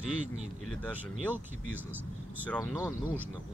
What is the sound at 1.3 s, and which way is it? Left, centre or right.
Speech, centre.